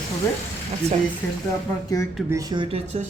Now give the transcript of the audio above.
হবে। যদি এই সেমটা আপনার কেউ একটু বেশি ওয়েটের চায়।